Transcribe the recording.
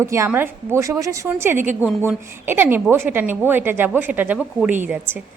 কি আমরা বসে বসে শুনছি, এদিকে গুনগুন এটা নেবো সেটা নেবো, এটা যাবো সেটা যাবো করেই যাচ্ছে।